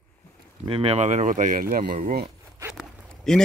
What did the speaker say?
Μίμη, άμα δεν έχω τα γυαλιά μου εγώ. Είναι.